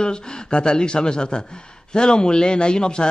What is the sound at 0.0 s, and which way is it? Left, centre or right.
A man's voice, left.